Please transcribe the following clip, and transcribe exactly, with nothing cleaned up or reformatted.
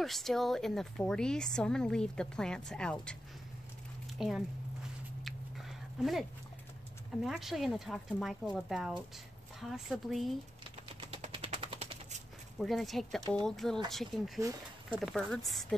We're still in the forties, so I'm gonna leave the plants out. And I'm gonna, I'm actually gonna talk to Michael about possibly we're gonna take the old little chicken coop for the birds, the